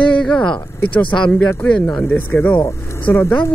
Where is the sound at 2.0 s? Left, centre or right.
Left.